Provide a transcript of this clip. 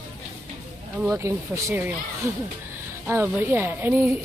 I'm looking for cereal. But yeah, any